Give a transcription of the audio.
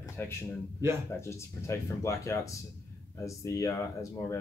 Protection and that just to protect from blackouts as more of our